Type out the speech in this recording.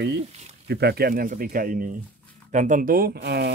Di bagian yang ketiga ini. Dan tentu.